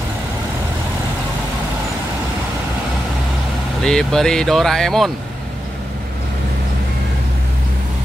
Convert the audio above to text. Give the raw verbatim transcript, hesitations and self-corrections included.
Livery Doraemon.